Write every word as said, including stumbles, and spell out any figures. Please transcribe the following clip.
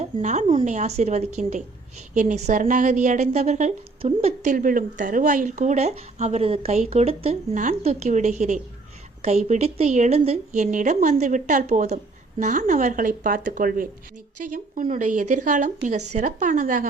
நான் உன்னை ஆசீர்வதிக்கின்றேன். என்னை சரணாகதி அடைந்தவர்கள் துன்பத்தில் விழும் தருவாயில் கூட அவரது கை கொடுத்து நான் தூக்கிவிடுகிறேன். கைப்பிடித்து எழுந்து என்னிடம் வந்துவிட்டால் போதும், நான் அவர்களை பார்த்து கொள்வேன். நிச்சயம் உன்னுடைய எதிர்காலம் மிக சிறப்பானதாக.